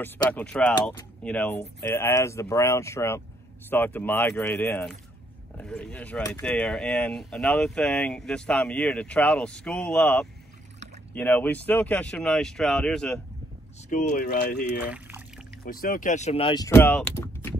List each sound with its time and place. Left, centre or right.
0.0 s speech: centre
13.8 s speech: left
14.8 s pour: centre
15.6 s speech: left; by 17.6 s centre